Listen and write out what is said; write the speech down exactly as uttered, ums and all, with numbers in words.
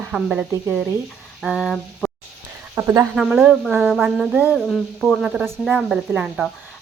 അമ്പലത്തിൽ കയറി. അപ്പോൾ ദാ നമ്മൾ വന്നത് പൂർണ്ണത്രയീശന്റെ അമ്പലത്തിലാണ് കേട്ടോ.